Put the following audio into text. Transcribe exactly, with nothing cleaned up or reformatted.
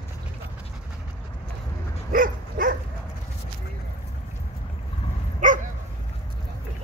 (no speech)